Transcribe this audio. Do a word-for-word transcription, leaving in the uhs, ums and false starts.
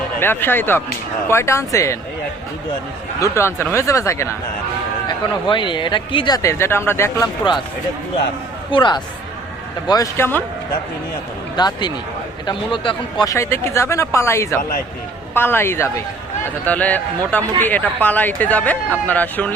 ব্যবসায়ী তো আপনি। কয়টা আনছেন? এই এক দুটো আনিছি। দুটো আনছেন। হয়েছে বেচা কেনা? না, এখনো হয়নি। এখনো হয়নি। এটা কি জাতের যেটা আমরা দেখলাম? কুরাস। এটা কুরাস। কুরাস। এটা বয়স কেমন? দাঁতিনি এখন। দাঁতিনি। এটা মূলত এখন কষাইতে কি যাবে না পালাই যাবে? পালাইতে। পালাই যাবে। আচ্ছা, তাহলে মোটামুটি এটা পালাইতে যাবে। আপনারা শুনলেন।